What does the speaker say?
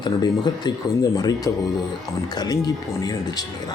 தன்னுடைய முகத்தை கொஞ்சம் மறைத்த போது அவன் கலங்கி போனேன் என்று சொல்கிறான்.